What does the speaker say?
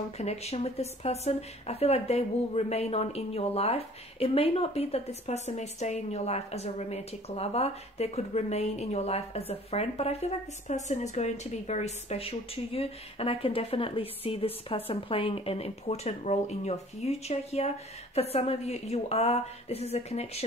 Connection with this person. I feel like they will remain on in your life. It may not be that this person may stay in your life as a romantic lover. They could remain in your life as a friend, but I feel like this person is going to be very special to you, and I can definitely see this person playing an important role in your future here. For some of you, this is a connection.